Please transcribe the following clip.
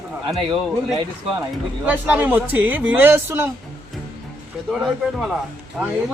అన్న, ఇగో లైట్ తీసుకో అన్న, ఇగో. రిక్వెస్ట్ లా మేము వచ్చి వీడియో చేస్తున్నాం. పెద్దోడు అయిపోయింది మళ్ళా.